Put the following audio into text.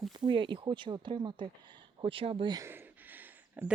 Купує і хоче отримати хоча б.